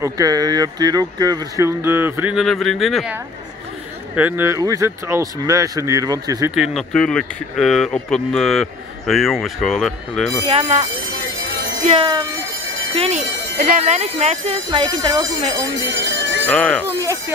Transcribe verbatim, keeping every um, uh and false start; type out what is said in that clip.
Oké, je hebt hier ook uh, verschillende vrienden en vriendinnen. Ja. En uh, hoe is het als meisje hier? Want je zit hier natuurlijk uh, op een, uh, een jongensschool, hè, Lena? Ja, maar je, ik weet niet. Er zijn weinig meisjes, maar je kunt daar wel goed mee om. Dus ah, ja. Ik voel me echt.